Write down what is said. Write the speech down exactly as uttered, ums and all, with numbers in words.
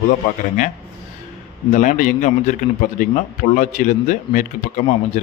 தான் பார்க்குறேங்க. இந்த லேண்டு எங்கே அமைஞ்சிருக்குன்னு பார்த்துட்டிங்கன்னா, பொள்ளாச்சியிலேருந்து மேற்கு பக்கமாக அமைஞ்சிருக்கு.